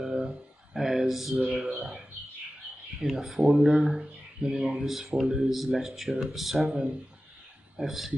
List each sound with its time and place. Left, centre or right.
0.0 s a sound: centre
1.4 s speech: centre
3.0 s speech: centre